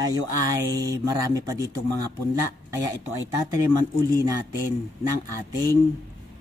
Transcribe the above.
Tayo ay marami pa ditong mga punla, kaya ito ay tataniman uli natin ng ating